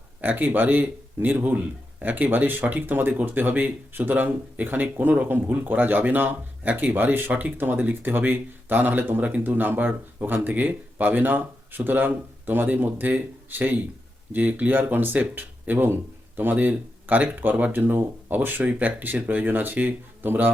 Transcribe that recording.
একেবারে নির্ভুল, একেবারে সঠিক তোমাদের করতে হবে। সুতরাং এখানে কোনো রকম ভুল করা যাবে না, একেবারে সঠিক তোমাদের লিখতে হবে, তা নাহলে তোমরা কিন্তু নাম্বার ওখান থেকে পাবে না। সুতরাং তোমাদের মধ্যে সেই যে ক্লিয়ার কনসেপ্ট এবং তোমাদের কারেক্ট করবার জন্য অবশ্যই প্র্যাকটিসের প্রয়োজন আছে। তোমরা।